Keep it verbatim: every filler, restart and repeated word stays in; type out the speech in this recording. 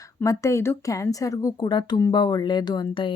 ಮತ್ತು ಇದು ಕ್ಯಾನ್ಸರ್ಗೂ ಕೂಡ ತುಂಬ ಒಳ್ಳೆಯದು ಅಂತ.